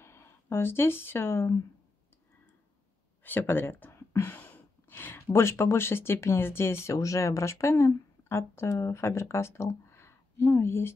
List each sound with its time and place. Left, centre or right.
0.0 s speech: left
3.3 s speech: left